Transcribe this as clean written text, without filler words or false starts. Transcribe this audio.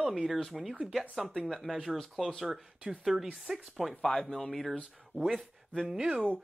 Millimeters when you could get something that measures closer to 36.5 millimeters with the new